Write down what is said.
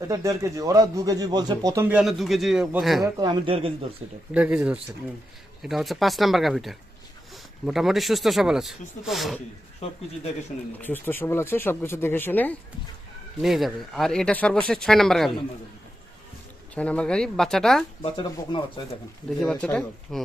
এটা 1.5 কেজি, ওরা 2 কেজি বলছে, প্রথম বিয়ানে 2 কেজি বলছে, তো আমি 1.5 কেজি ধরছি এটা। 1.5 কেজি ধরছেন। এটা হচ্ছে 5 নাম্বার গাভীটা। মোটামুটি সুস্থ সবল আছে। সুস্থ তো অবশ্যই, সব কিছু দেখে শুনে নিবে। সুস্থ সবল আছে, সবকিছু দেখে শুনে নিয়ে যাবে। আর এটা সর্বশেষ 6 নাম্বার গাভী। 6 নাম্বার গাভী, বাচ্চাটা? বাচ্চাটা বকনা বাচ্চা, দেখেন। দেখি বাচ্চাটা।